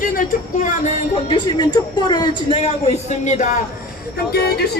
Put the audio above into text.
추진을 촉구하는 광주시민 촛불을 진행하고 있습니다. 함께해 주신.